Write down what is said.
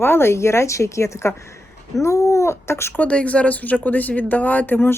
І є речі, які я така: ну, так шкода їх зараз вже кудись віддавати, може.